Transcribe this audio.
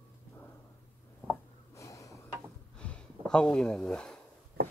한국인의 그.